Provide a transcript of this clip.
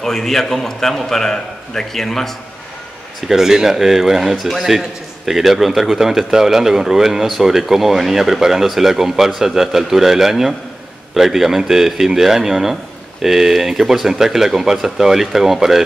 Hoy día, ¿cómo estamos para de aquí en más? Sí, Carolina, sí. Buenas noches. Buenas noches. Te quería preguntar, justamente estaba hablando con Rubén, ¿no?, sobre cómo venía preparándose la comparsa ya a esta altura del año, prácticamente fin de año, ¿no? ¿En qué porcentaje la comparsa estaba lista como para